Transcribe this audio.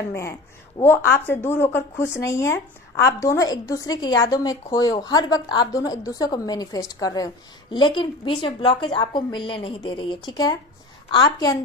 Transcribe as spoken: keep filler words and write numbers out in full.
में है, वो आपसे दूर होकर खुश नहीं है। आप दोनों एक दूसरे की यादों में खोए हो, हर वक्त आप दोनों एक दूसरे को मैनिफेस्ट कर रहे हो, लेकिन बीच में ब्लॉकेज आपको मिलने नहीं दे रही है, ठीक है। आपके अंदर।